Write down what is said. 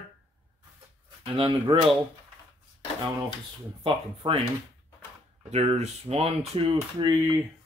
And then the grill, I don't know if it's in fucking frame, but there's 1, 2, 3,